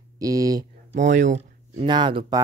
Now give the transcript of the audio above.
I moju nadu. Pa.